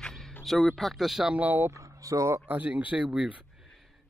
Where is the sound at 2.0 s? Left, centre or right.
Right.